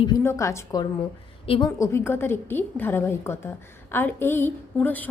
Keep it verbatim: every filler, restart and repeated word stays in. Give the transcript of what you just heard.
বিভিন্ন কাজকর্ম এবং অভিজ্ঞতার একটি ধারাবাহিকতা। আর এই পুরো।